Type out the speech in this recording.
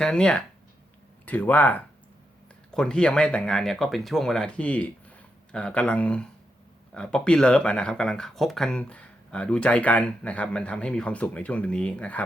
ฉะนั้นเนี่ย ถือว่า คนที่ยังไม่แต่งงานเนี่ยก็เป็นช่วงเวลาที่ กำลัง puppy love นะครับกำลังคบกัน ดูใจกันนะครับ มันทำให้มีความสุขในช่วงเดือนนี้นะครับ